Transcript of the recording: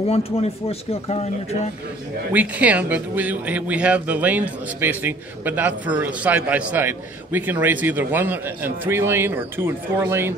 1/24 scale car on your track? We can, but we have the lane spacing, but not for side by side. We can race either 1 and 3 lane or 2 and 4 lane.